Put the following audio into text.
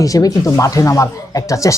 হিসেবে কিন্তু মাঠে নামার একটা চেষ্টা।